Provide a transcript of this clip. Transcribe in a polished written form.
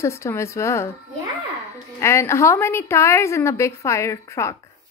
System as well. Yeah. And how many tires in the big fire truck?